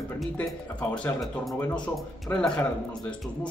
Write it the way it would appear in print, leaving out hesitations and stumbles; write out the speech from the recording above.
Permite favorecer el retorno venoso, relajar algunos de estos músculos.